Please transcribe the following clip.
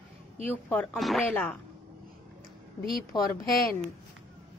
U for umbrella. V for van.